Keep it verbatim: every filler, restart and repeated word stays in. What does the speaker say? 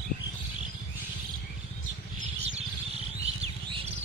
(no speech)